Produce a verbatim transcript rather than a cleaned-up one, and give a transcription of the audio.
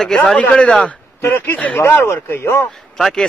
کسانی کړې ده. ترقي ذمہدار ورکوي. تا کې.